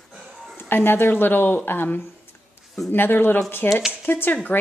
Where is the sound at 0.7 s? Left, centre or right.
Left.